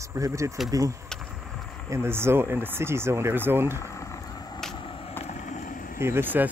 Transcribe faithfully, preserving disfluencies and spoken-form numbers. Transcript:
It's prohibited for being in the zone, in the city zone. They're zoned. Here this says.